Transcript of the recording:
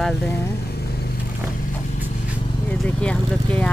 डाल रहे हैं। ये देखिए हम लोग के यहाँ।